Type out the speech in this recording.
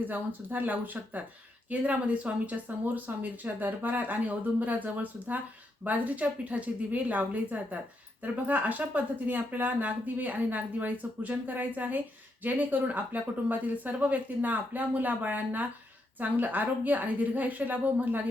जाऊन सुद्धा लावू शकतात. केंद्रामध्ये स्वामीच्या समोर, स्वामीच्या दरबारात आणि औदुंबराजवळ सुद्धा बाजरीच्या पिठाचे दिवे लावले जातात. तर बघा, अशा पद्धतीने आपल्याला नागदिवे आणि नागदिवाळीचं पूजन करायचं आहे, जेणेकरून आपल्या कुटुंबातील सर्व व्यक्तींना, आपल्या मुलाबाळांना चांगलं आरोग्य आणि दीर्घायुष्य लाभो. मल्हारी.